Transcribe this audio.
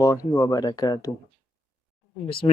ওয়া বারাকাতুহু।